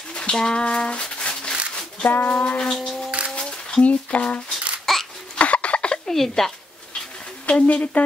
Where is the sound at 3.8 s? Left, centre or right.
Left.